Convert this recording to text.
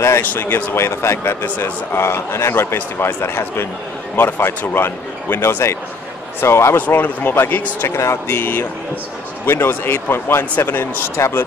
That actually gives away the fact that this is an Android-based device that has been modified to run Windows 8. So I was rolling with the Mobile Geeks, checking out the Windows 8.1 7-inch tablet.